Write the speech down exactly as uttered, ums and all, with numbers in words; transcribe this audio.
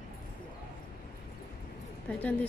睇真啲。